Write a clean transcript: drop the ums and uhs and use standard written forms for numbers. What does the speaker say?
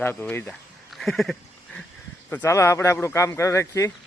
જાતું વહી જા. તો ચાલો, આપણે આપણું કામ કરી રાખીએ.